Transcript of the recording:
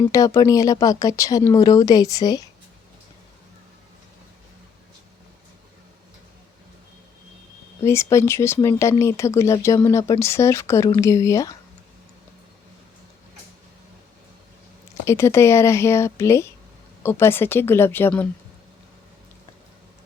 मिनटं आपण याला पाकात छान मुरवू द्यायचं आहे. 20-25 मिनिटांनी इथं गुलाबजामुन आपण सर्व करून घेऊया. इथं तयार आहे आपले उपासाचे गुलाबजामुन.